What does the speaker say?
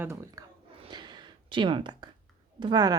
Dwójka. Czyli mam tak, 2